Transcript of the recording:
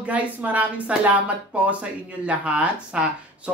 Guys, maraming salamat po sa inyong lahat sa